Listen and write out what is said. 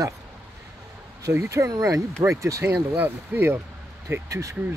Nothing. So you turn around, you break this handle out in the field, take two screws.